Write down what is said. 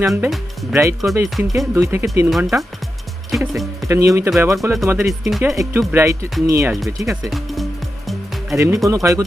আনবে, ব্রাইট করবে স্কিনকে 2 থেকে 3 ঘন্টা, ঠিক আছে। এটা নিয়মিত ব্যবহার করলে তোমাদের স্কিনকে একটু ব্রাইট নিয়ে আসবে, ঠিক আছে। আর এমনি কোনো ক্ষয়ক্ষতি।